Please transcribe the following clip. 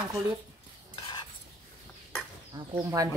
คุริศ โคมพัน